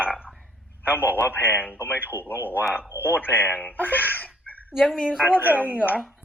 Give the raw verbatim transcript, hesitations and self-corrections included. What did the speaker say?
ถ้าบอกว่าแพงก็ไม่ถูกต้องบอกว่าโคตรแพง ยังมี ค่า โคตรแพงอีกเหรอ